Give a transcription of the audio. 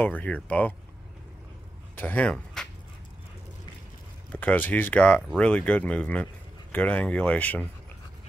Over here, Bo. To him. Because he's got really good movement, good angulation.